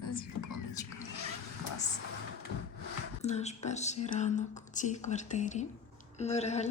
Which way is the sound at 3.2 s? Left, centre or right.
Left.